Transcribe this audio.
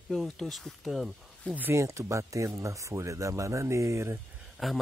Eu estou escutando o vento batendo na folha da bananeira, a